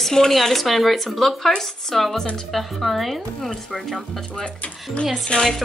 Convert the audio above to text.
This morning I just went and wrote some blog posts so I wasn't behind. I just wear a jumper to work. Yes, now I have to